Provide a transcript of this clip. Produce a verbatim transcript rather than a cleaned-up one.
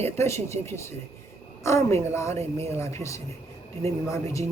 အသက်ရှင်ခြင်းဖြစ်စေတယ်။အမင်္ဂလာနဲ့မင်္ဂလာဖြစ်စေတယ်။ဒီနေ့မြန်မာပြည်ကြီး။